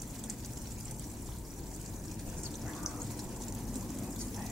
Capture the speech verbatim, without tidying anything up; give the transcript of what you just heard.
It's brown. It's